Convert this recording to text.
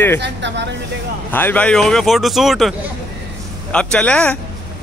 हाँ भाई हो गए फोटो शूट, अब चले।